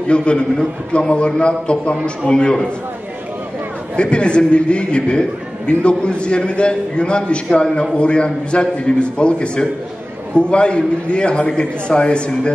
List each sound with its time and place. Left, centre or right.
0.1 s a man's voice: left
3.9 s a man's voice: left